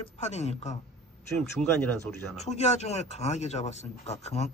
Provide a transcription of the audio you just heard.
8이니까 지금 중간이란 소리잖아. 초기 하중을 강하게 잡았으니까 그만큼.